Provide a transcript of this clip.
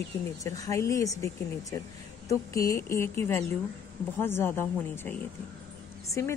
In nature, highly acidic in nature, तो Ka की value बहुत ज़्यादा होनी चाहिए थी।